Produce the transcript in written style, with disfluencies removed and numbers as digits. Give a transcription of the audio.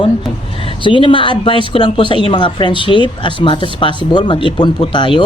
So yun ang ma-advise ko lang po sa inyo mga friendship, as much as possible, mag-ipon po tayo.